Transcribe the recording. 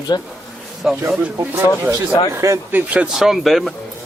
Chciałbym poprosić wszystkich chętnych przed sądem.